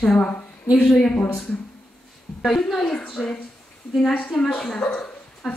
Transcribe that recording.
Niech żyje Polska. Trudno jest żyć, gdy naście masz lat, a